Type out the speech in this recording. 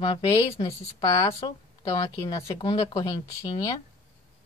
Uma vez nesse espaço, então aqui na segunda correntinha.